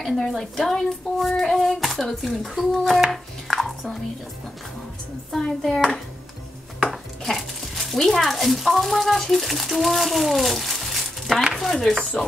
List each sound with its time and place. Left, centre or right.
0.0 s speech: centre
3.1 s a sound: centre
5.3 s a child's voice: centre
6.9 s dishes: centre
11.5 s speech: centre